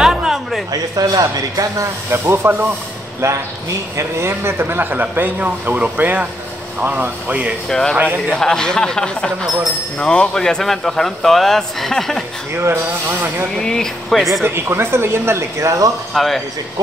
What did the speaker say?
Hombre. Ahí está la americana, la búfalo, la Mi RM, también la jalapeño, europea. No, no, oye, qué barbaridad. ¿Cuál será mejor? No, pues ya se me antojaron todas. Sí, ¿verdad? No, imagínate. Hijo. Y fíjate, y con esta leyenda le queda dos. A ver. Dice,